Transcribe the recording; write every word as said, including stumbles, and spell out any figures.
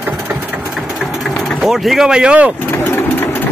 और ठीक है भाई हो।